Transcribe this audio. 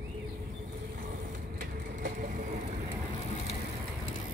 (no speech)